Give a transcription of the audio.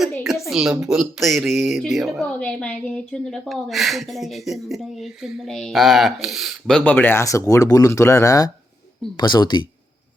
कसलं बोलतय रे देवा. चुंदड पोग आहे माझे, चुंदड पोग आहे, चुंदड आहे, चुंदड आहे, चुंदड आहे. हा बघ बाबड्या, असं गोड बोलून तुला ना फसवती.